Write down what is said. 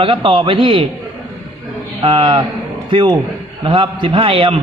แล้วก็ต่อไปที่ ฟิวส์นะครับ 15 แอมป์